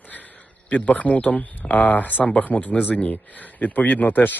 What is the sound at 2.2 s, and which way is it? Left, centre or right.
Speech, left.